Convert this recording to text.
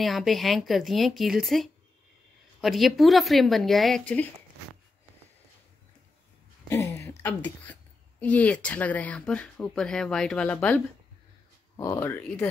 यहाँ पे हैंग कर दिए हैं कील से और ये पूरा फ्रेम बन गया है एक्चुअली। अब देखो ये अच्छा लग रहा है, यहाँ पर ऊपर है वाइट वाला बल्ब और इधर।